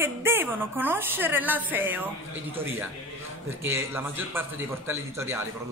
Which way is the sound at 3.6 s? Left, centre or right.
Centre.